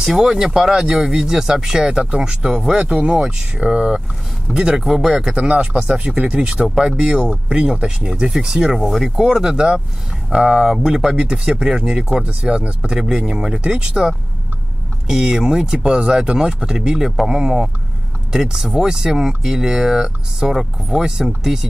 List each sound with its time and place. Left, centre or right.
0.1 s speech: centre
2.8 s speech: right; by 5.3 s centre
5.3 s speech: centre
15.0 s speech: centre